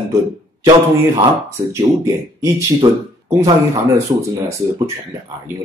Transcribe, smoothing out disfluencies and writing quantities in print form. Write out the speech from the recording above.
吨，交通银行是9.17吨，工商银行的数字呢是不全的啊，因为。